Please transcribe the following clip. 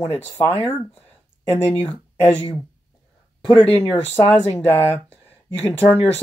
When it's fired, and then as you put it in your sizing die, you can turn your